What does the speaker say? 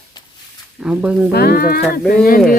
เอาเบิ่งเบิ่ง คักๆเด้อ